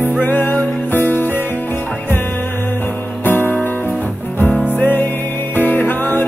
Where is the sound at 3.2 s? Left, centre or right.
Left.